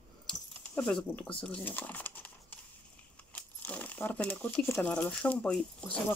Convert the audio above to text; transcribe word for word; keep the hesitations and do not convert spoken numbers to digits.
E ho preso appunto questa cosina qua. Poi, a parte l'ecoticket, allora lasciamo poi questo qua.